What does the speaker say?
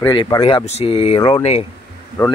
April iparehab si Ronnie.